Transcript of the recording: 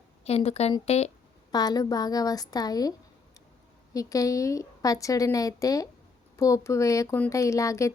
ఎందుకంటే పాలు బాగా వస్తాయి. ఇక ఈ పచ్చడిని అయితే పోపు వేయకుండా ఇలాగే.